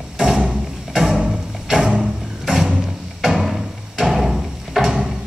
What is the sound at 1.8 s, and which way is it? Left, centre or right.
Music, right.